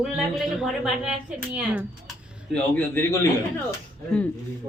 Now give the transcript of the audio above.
ভুল লাগলে ঘরে বাটা আছে, নিয়ে আয়। তুই দেরি করলি কেন? হুম।